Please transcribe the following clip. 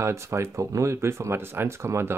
2.0, Bildformat ist 1,3